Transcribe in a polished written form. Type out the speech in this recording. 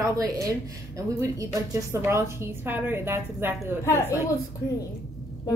All the way in, and we would eat like just the raw cheese powder, and that's exactly what it tastes like. It was cream.